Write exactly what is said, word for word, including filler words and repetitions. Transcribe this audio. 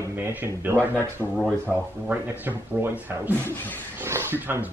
Mansion built Right next to Roy's house. Right next to Roy's house. Two times.